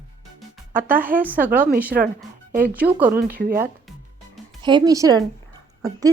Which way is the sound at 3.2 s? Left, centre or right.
Right.